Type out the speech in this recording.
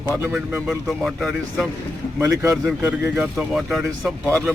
Parliament మెంబర్లతో మాట్లాడిస్తాం, Mallikarjun Kharge గారితో మాట్లాడిస్తాం.